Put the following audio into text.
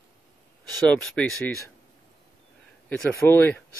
subspecies. It's a fully